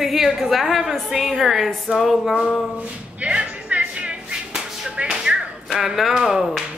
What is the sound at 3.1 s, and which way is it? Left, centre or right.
Music, right.